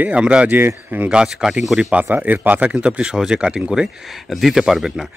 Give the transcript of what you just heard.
আমরা যে গাছ কাটিং করি পাতা, এর পাতা কিন্তু আপনি সহজে কাটিং করে দিতে পারবেন না।